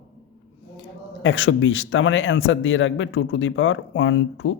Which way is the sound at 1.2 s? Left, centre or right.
Left.